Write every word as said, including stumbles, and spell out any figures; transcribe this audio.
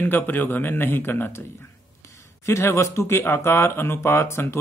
इनका प्रयोग हमें नहीं करना चाहिए। फिर है वस्तु के आकार, अनुपात, संतुलन।